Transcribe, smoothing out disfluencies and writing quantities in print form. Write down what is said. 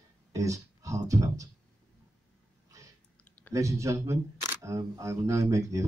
is heartfelt. Ladies and gentlemen, I will now make the